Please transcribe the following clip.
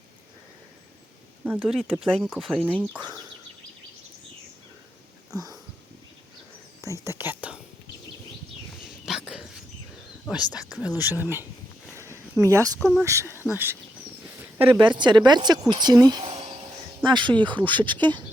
На дворі тепленько, файненько. О, та й таке то. Так, ось так виложили ми м'яско наше, наші реберця куціни, нашої хрушечки.